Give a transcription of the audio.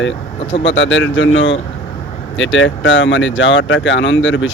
অথবা তাদের জন্য এটা একটা মানে যাওয়াটাকে আনন্দের বিষয়।